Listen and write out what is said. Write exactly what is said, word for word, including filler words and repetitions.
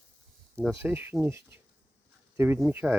Насищеність. Ти відмічаєш.